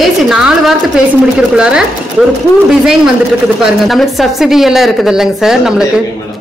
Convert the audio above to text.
பேசி 4 வாரத்தை பேசி முடிக்கிறதுக்குள்ளார ஒரு பூ டிசைன் வந்துட்டு இருக்குது பாருங்க. நம்மளுக்கு சப்சிடி எல்லாம் இருக்குது இல்லைங்க சார்? நம்மளுக்கு.